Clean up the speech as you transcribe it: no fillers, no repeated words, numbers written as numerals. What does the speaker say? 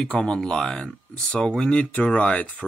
Command line. So we need to write.